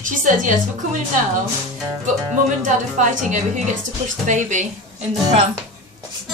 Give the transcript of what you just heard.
She says, yes, we're coming now, but Mum and Dad are fighting over who gets to push the baby in the pram.